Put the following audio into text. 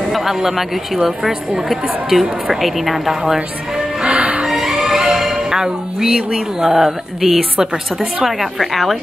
I love my Gucci loafers. Look at this dupe for $89. I really love these slippers. So this is what I got for Alex.